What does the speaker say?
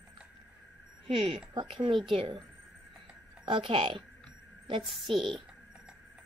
What can we do? Okay, let's see.